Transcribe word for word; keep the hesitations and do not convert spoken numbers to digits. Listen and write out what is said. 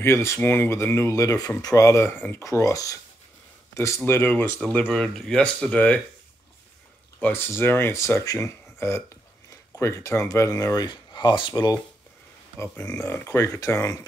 Here this morning with a new litter from Prada and Cross. This litter was delivered yesterday by cesarean section at Quakertown Veterinary Hospital up in uh, Quakertown,